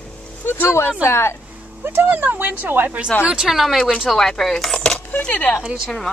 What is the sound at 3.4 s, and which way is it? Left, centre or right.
Speech, centre.